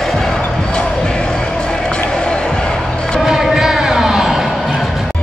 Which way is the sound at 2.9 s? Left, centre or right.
Centre.